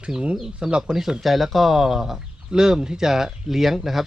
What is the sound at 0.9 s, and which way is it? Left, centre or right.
Speech, centre.